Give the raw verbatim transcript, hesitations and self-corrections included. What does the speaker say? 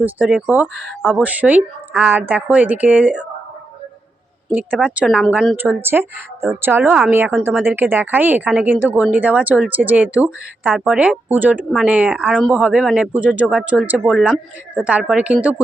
সুস্থ রেখো অবশ্যই। আর দেখো এদিকে দেখতে পাচ্ছ নাম গান চলছে। তো চলো আমি এখন তোমাদেরকে দেখাই। এখানে কিন্তু গন্ডি দেওয়া চলছে যেহেতু, তারপরে পুজোর মানে আরম্ভ হবে, মানে পুজোর জোগাড় চলছে বললাম। তো তারপরে কিন্তু।